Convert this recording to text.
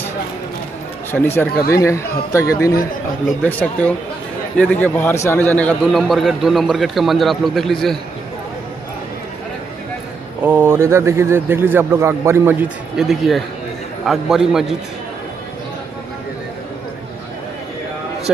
शनिचर का दिन है, हफ्ता के दिन है, आप लोग देख सकते हो। ये देखिए बाहर से आने जाने का 2 number gate, 2 number gate का मंजर आप लोग देख लीजिए। और इधर देखिए, देख लीजिए आप लोग अकबरी मस्जिद, ये देखिए अकबरी मस्जिद।